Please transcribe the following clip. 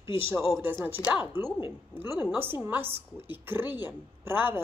Piše ovde, znači da, glumim, glumim, nosim masku i krijem prave.